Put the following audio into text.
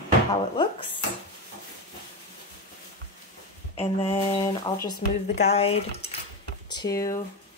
How it looks. And then I'll just move the guide to